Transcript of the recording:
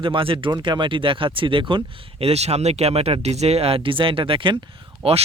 মাঝে ড্রোন ক্যামেরাটি দেখাচ্ছি, দেখুন এদের সামনে ক্যামেরাটার ডিজাইনটা দেখেন।